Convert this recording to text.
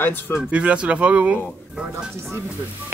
1,5. Wie viel hast du davor gewogen? Oh. 89,75.